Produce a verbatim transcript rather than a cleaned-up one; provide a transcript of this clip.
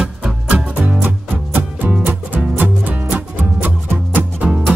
(no speech)